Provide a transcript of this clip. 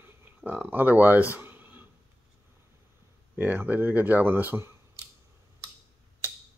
Otherwise, yeah, they did a good job on this one.